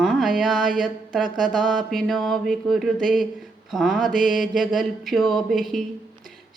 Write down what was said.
Maya യത്ര കദാപി no വികുരുതേ ഭാതേ ജഗൽഭ്യോ ബഹി.